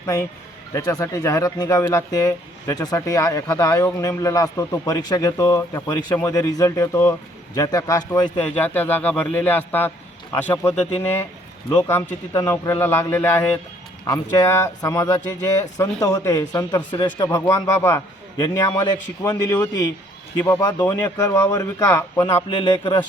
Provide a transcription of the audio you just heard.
नाही. त्याच्यासाठी जाहिरात निघावी लागते. त्याच्यासाठी एखादा आयोग नेमलेला असतो, तो परीक्षा घेतो, त्या परीक्षेमध्ये रिझल्ट येतो. ज्या त्या कास्टवाईज त्या ज्या त्या जागा भरलेल्या असतात. अशा पद्धतीने लोक आमचे तिथं नोकरीला लागलेले आहेत. आमच्या समाजाचे जे संत होते, संत श्रेष्ठ भगवान बाबा यांनी आम्हाला एक शिकवण दिली होती की बाबा, 2 एकर वावर विका, पण आपले लेकरं.